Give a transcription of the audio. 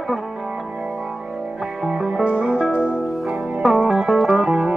(no speech)